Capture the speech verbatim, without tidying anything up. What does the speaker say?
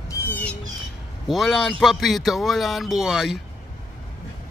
Hold on, Papito, hold on, boy.